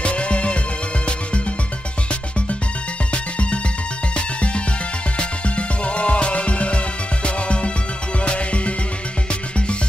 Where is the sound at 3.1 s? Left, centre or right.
Left.